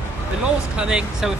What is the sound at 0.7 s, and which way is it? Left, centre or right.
Speech, centre.